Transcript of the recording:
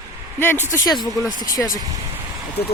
Nie wiem, czy coś jest w ogóle z tych świeżych.